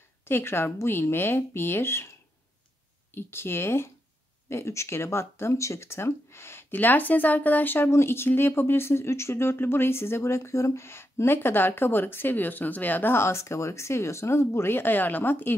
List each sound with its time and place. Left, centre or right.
0.2 s speech: left
3.2 s speech: left